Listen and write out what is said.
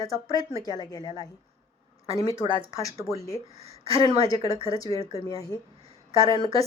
प्रयत्न केला गेलेला आहे. आणि मी थोडा आज फास्ट बोलले, कारण माझ्याकडं खरंच वेळ कमी आहे. कारण कसं.